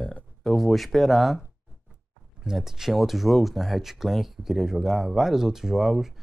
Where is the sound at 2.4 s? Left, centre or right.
Centre.